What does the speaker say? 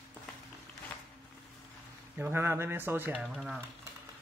有没有看到那边收起来？有没有看到？